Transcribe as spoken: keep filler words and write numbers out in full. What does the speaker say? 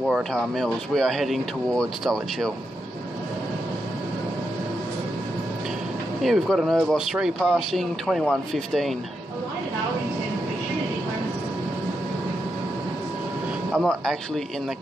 Waratah Mills. We are heading towards Dulwich Hill. Here we've got an Urbos three passing twenty-one fifteen. I'm not actually in the